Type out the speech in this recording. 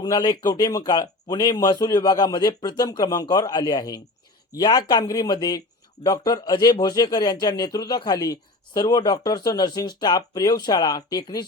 रुग्णालय कवठेमहांकाळ पुणे महसूल विभागामध्ये प्रथम क्रमांकावर आले आहे. या कामगिरीमध्ये डॉक्टर अजय भोसेकर यांच्या नेतृत्वाखाली सर्व doctors, nursing staff, प्रयोगशाळा टेक्निशियन.